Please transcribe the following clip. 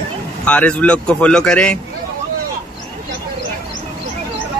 RS blog को follow करें।